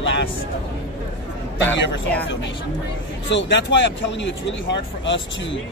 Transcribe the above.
Last thing you ever saw of Filmation. So that's why I'm telling you it's really hard for us to.